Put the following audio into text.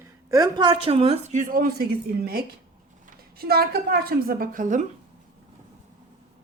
Ön parçamız 118 ilmek. Şimdi arka parçamıza bakalım.